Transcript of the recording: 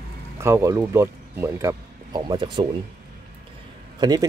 เข้ากับรูปรถเหมือนกับออกมาจากศูนย์ คันนี้เป็น